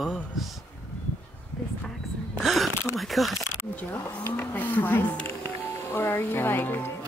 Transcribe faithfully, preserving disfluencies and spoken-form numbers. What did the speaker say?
This accent. Oh my god. Joke? Like twice? Or are you like...